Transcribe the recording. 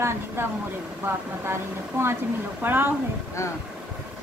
नहीं दओ मोरे बाप मतारी ने, पांचवीं लो पढ़ाओ है। हाँ।